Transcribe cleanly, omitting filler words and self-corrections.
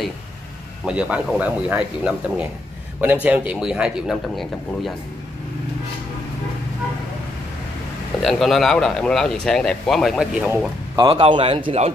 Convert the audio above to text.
Tiền mà giờ bán con đã 12.500.000. Bên em xem chị 12.500.000 trong con lô này. Anh có nói láo đâu, em nói láo gì sang đẹp quá mà mấy chị không mua. Còn cái con này anh xin lỗi.